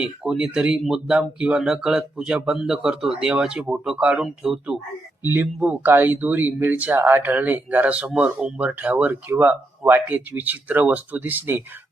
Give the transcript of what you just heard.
कोणीतरी मुद्दाम किंवा नकळत पूजा बंद करतो, देवाचे फोटो काढून ठेवतो. लिंबू, काळी दोरी, मिरच्या आढळणे. घरासमोर, उंबरठ्यावर किंवा वाटेत विचित्र वस्तू दिसणे.